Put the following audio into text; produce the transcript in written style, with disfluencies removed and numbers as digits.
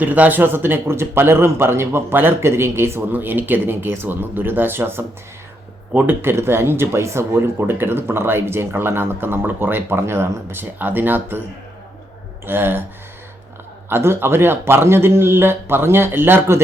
ദുരിതാശ്വാസത്തിനെക്കുറിച്ച് പലരും പറഞ്ഞപ്പോൾ പലർക്കെതിരെയും കേസ് വന്നു, എനിക്കെതിരെയും കേസ് വന്നു. ദുരിതാശ്വാസം കൊടുക്കരുത്, 5 പൈസ പോലും കൊടുക്കരുത്, പിണറായി വിജയൻ കള്ളനാന്നൊക്കെ നമ്മൾ കുറേ പറഞ്ഞതാണ്. പക്ഷേ അതിനകത്ത് അത് അവർ പറഞ്ഞ എല്ലാവർക്കും.